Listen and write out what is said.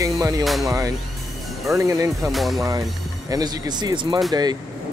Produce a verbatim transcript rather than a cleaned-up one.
Money online, earning an income online. And as you can see, it's Monday.